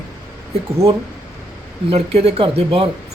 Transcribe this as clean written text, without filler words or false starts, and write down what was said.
اک ہور لڑکے دے گھر دے باہر۔